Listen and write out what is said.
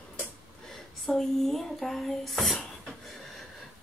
So yeah, guys.